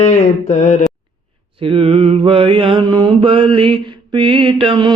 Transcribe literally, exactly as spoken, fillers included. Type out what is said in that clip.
తర సిల్వయను బలి పీఠము.